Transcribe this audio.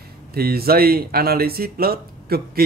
Thì dây Analysis Plus cực kỳ.